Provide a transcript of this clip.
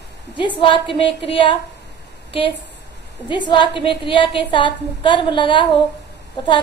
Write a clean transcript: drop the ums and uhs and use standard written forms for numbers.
जिस वाक्य में क्रिया के साथ कर्म लगा हो तथा।